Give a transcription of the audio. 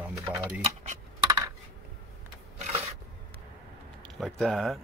On the body like that.